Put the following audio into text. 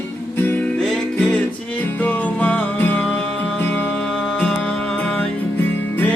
দেখেছি তোমায়।